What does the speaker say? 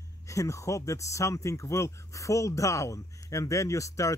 and hope that something will fall down, and then you start.